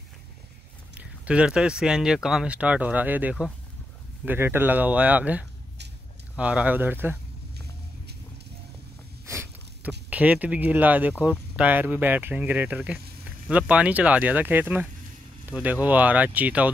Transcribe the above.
तो इधर से CNG काम स्टार्ट हो रहा है, ये देखो ग्रेटर लगा हुआ है आगे, आ रहा है उधर से। तो खेत भी गीला है देखो, टायर भी बैठ रहे हैं ग्रेटर के, मतलब पानी चला दिया था खेत में। तो देखो वो आ रहा है चीता।